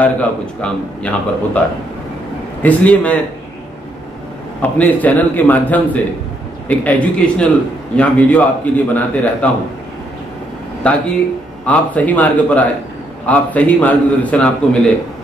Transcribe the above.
का कुछ काम यहाँ पर होता है। इसलिए मैं अपने इस चैनल के माध्यम से एक एजुकेशनल यहाँ वीडियो आपके लिए बनाते रहता हूँ, ताकि आप सही मार्ग पर आए, आप सही मार्गदर्शन आपको मिले।